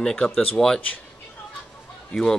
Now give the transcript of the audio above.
Nick up this watch, you won't.